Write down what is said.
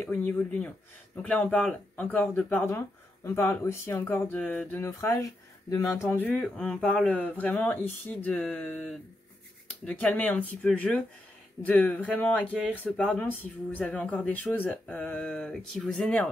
Au niveau de l'union. Donc là, on parle encore de pardon, on parle aussi encore de naufrage, de main tendue, on parle vraiment ici de calmer un petit peu le jeu, de vraiment acquérir ce pardon si vous avez encore des choses qui vous énervent.